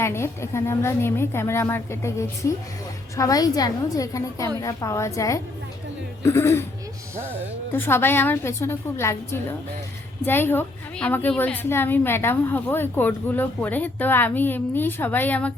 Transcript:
Planet. এখানে আমরা নেমে ক্যামেরা মার্কেটে গেছি। সবাই জানো যে এখানে ক্যামেরা পাওয়া যায়। তো সবাই আমার পেছনে খুব লাগছিল। যাই হোক, আমাকে বলছিল আমি ম্যাডাম হব এই কোটগুলো পরে। তো আমি এমনি সবাই আমাকে।